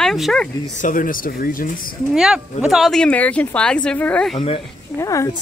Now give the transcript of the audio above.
I'm sure. The southernest of regions. Yep, with all the American flags everywhere. Yeah.